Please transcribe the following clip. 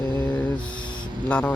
Dla